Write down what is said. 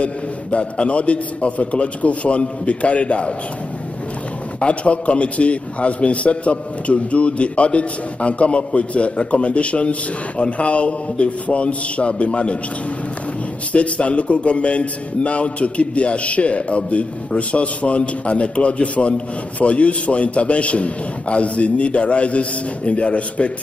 That an audit of ecological fund be carried out. Ad hoc committee has been set up to do the audit and come up with recommendations on how the funds shall be managed. States and local governments now to keep their share of the resource fund and ecology fund for use for intervention as the need arises in their respective.